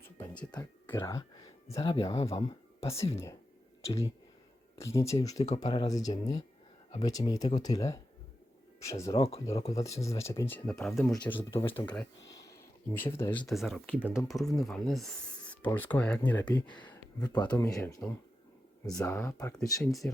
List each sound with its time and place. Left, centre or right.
0.0 s a sound: centre
1.6 s speech: centre
4.8 s speech: centre
11.6 s speech: left
11.9 s speech: centre
16.8 s a sound: centre
17.5 s speech: centre